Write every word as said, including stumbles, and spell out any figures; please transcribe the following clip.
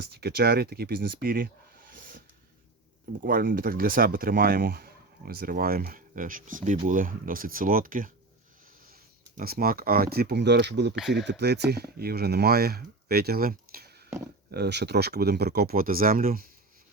Тільки чері, такі пізньоспілі. Буквально так для себе тримаємо. Ось зриваємо, е, щоб собі були досить солодкі на смак. А ті помідори, що були по цілій теплиці, їх вже немає. Витягли. Е, Ще трошки будемо перекопувати землю.